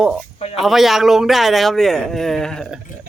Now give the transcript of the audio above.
เอาพยางค์ลงได้นะครับเนี่ยเออ